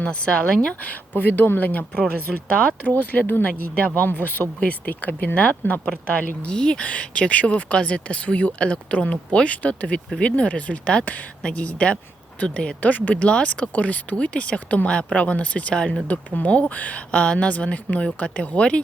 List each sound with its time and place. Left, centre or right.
0.0 s speech: left
0.3 s speech: centre
0.7 s speech: left
1.1 s speech: left
1.9 s speech: left
13.2 s speech: left